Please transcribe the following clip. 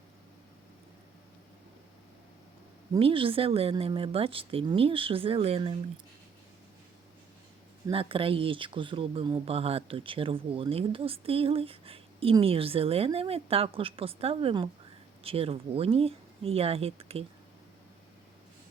Між зеленими, бачите, між зеленими. На краєчку зробимо багато червоних достиглих і між зеленими також поставимо червоні ягідки.